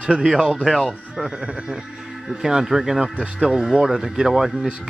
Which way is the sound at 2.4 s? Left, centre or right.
Centre.